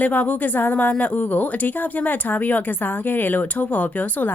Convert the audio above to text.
လီဗာပူးကစားသမားနှစ်ဦးကိုအဓိကပစ်မှတ်ထားပြီးတော့ကစားခဲ့တယ်လို့ထုတ်ဖော်ပြောဆိုလာ